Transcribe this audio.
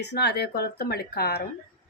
అదే కొలతతో మళ్ళీ కారం.